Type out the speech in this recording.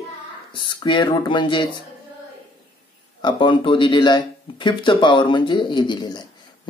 Square root म्हणजेच upon two दिलेला आहे. फिफ्थ पॉवर म्हणजे हे दिलेलं आहे.